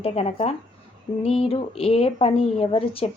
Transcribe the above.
కనుక మీరు ఏ పని ఎవరు.